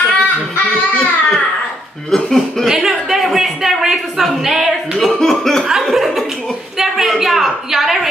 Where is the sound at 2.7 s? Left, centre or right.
Centre.